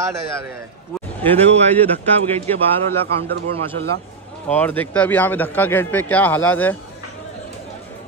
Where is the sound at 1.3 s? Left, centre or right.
Centre.